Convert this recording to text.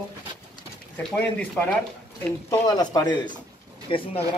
Se pueden disparar en todas las paredes, que es una gran